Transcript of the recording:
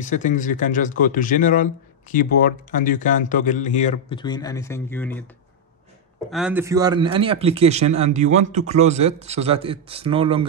Settings, you can just go to general, keyboard, and you can toggle here between anything you need. And if you are in any application and you want to close it so that it's no longer